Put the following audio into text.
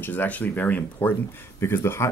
Which is actually very important because the hot